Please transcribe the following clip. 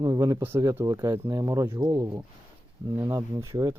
Ну, і вони посоветували, кажуть, не морочь голову, не надо нічого.